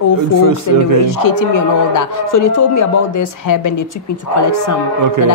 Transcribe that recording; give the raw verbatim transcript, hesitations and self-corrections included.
Old folks, and they were educating me on all that. So they told me about this herb and they took me to collect some. Okay.